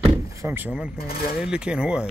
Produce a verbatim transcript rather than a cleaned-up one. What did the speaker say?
فهمتوا؟ يعني اللي كاين هو.